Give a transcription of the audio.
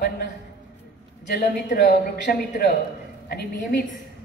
आपण जलमित्र, वृक्षमित्र आणि नेहमीच.